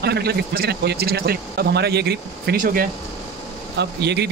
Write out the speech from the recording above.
अब हमारा ये ग्रिप फिनिश हो गया है। अब ये ग्रिप।